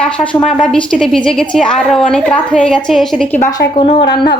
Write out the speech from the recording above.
আসার সময় আমরা বৃষ্টিতে ভিজে গেছি আর অনেক রাত হয়ে গেছে। এসে দেখি বাসায় কোনো রান্না।